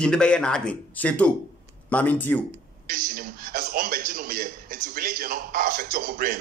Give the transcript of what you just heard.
De bɛyɛ n'adwen. Sheto, maame ntie o. Mu ɛso ɔmo bɛgye nom yɛ nti religion no a affect ɔmo brain.